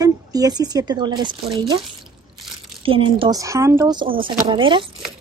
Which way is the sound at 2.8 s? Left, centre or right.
Centre.